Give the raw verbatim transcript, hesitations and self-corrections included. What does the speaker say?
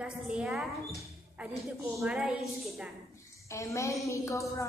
Ikasleak arituko gara hizketan. Hemen mikrofonoa.